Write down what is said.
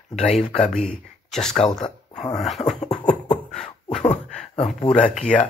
Drive का भी चस्का होता पूरा किया।